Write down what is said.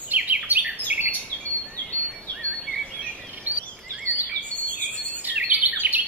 (no speech)